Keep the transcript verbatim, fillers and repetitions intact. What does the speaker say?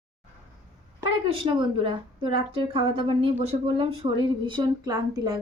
হরে কৃষ্ণ বন্ধুরা, তো রাত্রের খাওয়া দাবার নিয়ে বসে পড়লাম। শরীর ভীষণ ক্লান্তি লাগে।